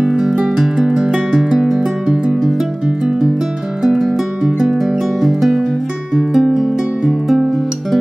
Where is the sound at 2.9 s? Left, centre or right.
Centre.